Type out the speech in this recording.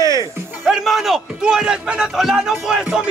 Hermano, tú eres venezolano, pues.